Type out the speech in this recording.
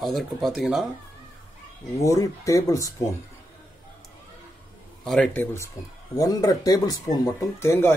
அதற்கு பார்த்தீங்கன்னா 1 table spoon, அரை table spoon, 1.5 table spoon மட்டும் தேங்காய்.